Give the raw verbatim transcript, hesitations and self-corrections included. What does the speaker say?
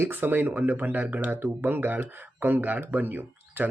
એક સમયનું અન્ન ભંડાર ગણાતું બંગાળ કંગાળ બન્યું. ચાલો.